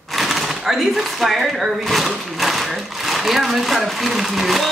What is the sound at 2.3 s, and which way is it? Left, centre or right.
Sewing machine, centre.